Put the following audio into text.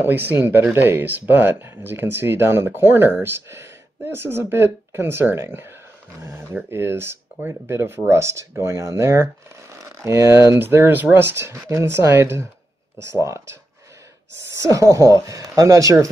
Seen better days, but as you can see down in the corners, this is a bit concerning. There is quite a bit of rust going on there, and there's rust inside the slot. So I'm not sure if